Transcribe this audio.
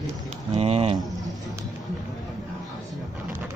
นี่